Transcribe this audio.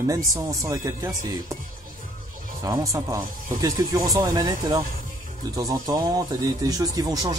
Même sans la 4K, c'est vraiment sympa. Hein. Donc qu'est-ce que tu ressens la manette alors? De temps en temps, t'as des choses qui vont changer?